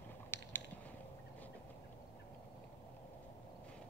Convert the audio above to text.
(no speech)